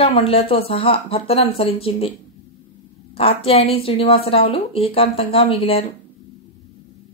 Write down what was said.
మండలతో సహా భర్తను అనుసరించింది. కాత్యాయని శ్రీనివాసరావులు ఏకాంతంగా మిగిలారు.